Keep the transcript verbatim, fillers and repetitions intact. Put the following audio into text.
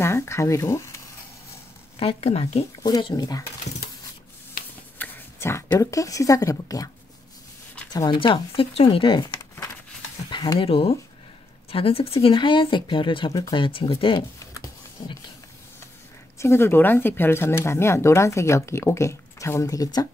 가위로 깔끔하게 오려줍니다. 자, 이렇게 시작을 해볼게요. 자, 먼저 색종이를 반으로 작은 슥슥이는 하얀색 별을 접을 거예요, 친구들. 이렇게. 친구들 노란색 별을 접는다면 노란색이 여기 오게 접으면 되겠죠?